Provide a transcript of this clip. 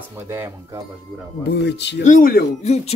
Mă, de-aia mâncava și gura voastră. Bă, ce... Aoleu!